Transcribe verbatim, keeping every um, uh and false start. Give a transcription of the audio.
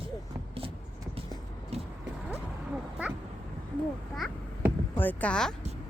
뭘까? 뭘까? 뭘까?